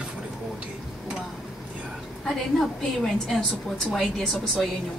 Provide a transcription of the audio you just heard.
For the whole day. Yeah. Ade na parent and support wo idea sɛ ɔpɛ sɛ ɔyɛ nnwom?